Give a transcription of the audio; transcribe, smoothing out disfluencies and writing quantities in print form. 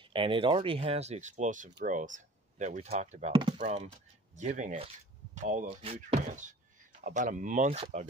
And it already has the explosive growth that we talked about from giving it all those nutrients about a month ago.